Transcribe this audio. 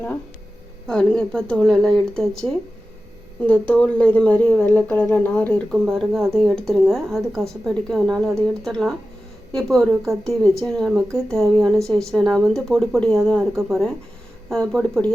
பாருங்கள், இப்போ தோலெல்லாம் எடுத்தாச்சு. இந்த தோலில் இது மாதிரி வெள்ளை கலரில் நார் இருக்கும் பாருங்கள், அதை எடுத்துருங்க. அது கசப்படிக்கும், அதனால் அதை எடுத்துடலாம். இப்போ ஒரு கத்தி வச்சு நமக்கு தேவையான சைஸில் நான் வந்து பொடி பொடியாக தான் அறுக்க போகிறேன். பொடி பொடியாக.